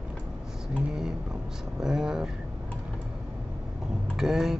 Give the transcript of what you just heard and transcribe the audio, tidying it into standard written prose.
Sí, vamos a ver. Ok.